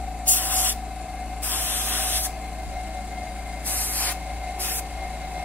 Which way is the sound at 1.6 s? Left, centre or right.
Right.